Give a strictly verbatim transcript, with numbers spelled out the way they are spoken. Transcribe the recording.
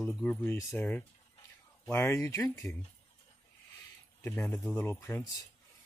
Lugubrious air. "Why are you drinking?" demanded the little prince.